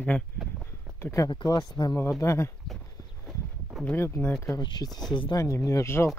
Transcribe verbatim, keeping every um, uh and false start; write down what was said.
Такая классная, молодая, вредная, короче, эти создания. Мне жалко.